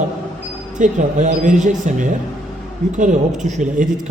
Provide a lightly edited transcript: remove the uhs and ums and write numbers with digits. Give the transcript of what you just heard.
Tekrar ayar vereceksem eğer yukarı ok tuşuyla edit.